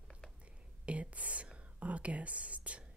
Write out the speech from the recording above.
It's August.